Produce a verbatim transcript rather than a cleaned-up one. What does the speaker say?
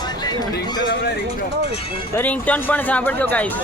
તો રિંગટોન પણ સાંભળજો ગાઈસ.